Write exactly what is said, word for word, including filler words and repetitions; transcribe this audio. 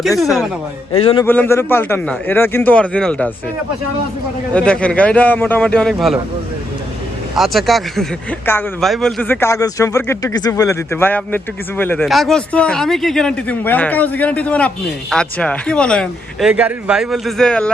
কিছু যাবে না ভাই। এই জন্য বললাম যেন পাল্টান না, এটা কিন্তু অরিজিনালটা আছে। এই পাশে আরো আছে কয়টা গাড়ি। এই দেখেন গাড়িটা মোটামুটি অনেক ভালো। আচ্ছা কাগজ, কাগজ ভাই বলতেছে কাগজ সম্পর্কে একটু কিছু বলে দিতে। ভাই আপনি একটু কিছু বলে দেন। কাগজ তো আমি কি গ্যারান্টি দিব ভাই? আমার কাগজ গ্যারান্টি দেবেন আপনি। আচ্ছা কি বলেন? এই গাড়ির ভাই বলতেছে।